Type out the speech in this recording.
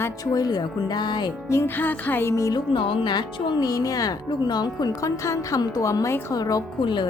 ารถช่วยเหลือคุณได้ ยิ่งถ้าใครมีลูกน้องนะ ช่วงนี้เนี่ยลูกน้องคุณค่อนข้างทำตัวไม่เคารพคุณเล